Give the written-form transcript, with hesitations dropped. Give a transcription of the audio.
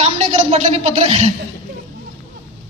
काम नाही करत म्हटलं, मी पत्रकार.